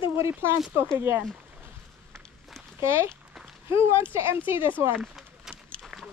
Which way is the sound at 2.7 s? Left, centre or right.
Right.